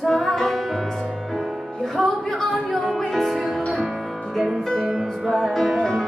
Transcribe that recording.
Times you hope you're on your way to getting things right.